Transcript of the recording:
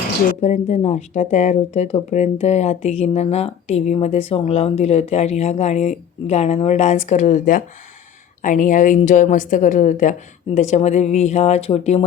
जोपर्यंत नाश्ता तयार होतो आहे तोपर्यंत ह्या तिघींना ना टीव्हीमध्ये सॉन्ग लावून दिले होते आणि ह्या गाण्यांवर डान्स करत होत्या आणि ह्या एन्जॉय मस्त करत होत्या. त्याच्यामध्ये विहा छोटी.